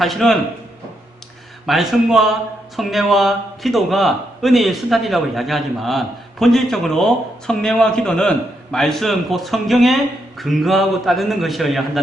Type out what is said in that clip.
사실은 말씀과 성례와 기도가 은혜의 수단이라고 이야기하지만 본질적으로 성례와 기도는 말씀, 곧 성경에 근거하고 따르는 것이어야 한다.